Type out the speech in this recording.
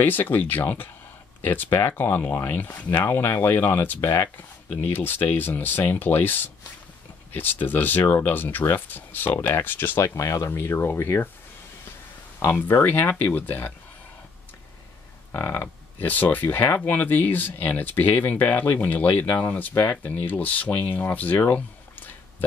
Basically junk. It's back online. Now when I lay it on its back, the needle stays in the same place. The zero doesn't drift, so it acts just like my other meter over here. I'm very happy with that. So if you have one of these and it's behaving badly, when you lay it down on its back, the needle is swinging off zero.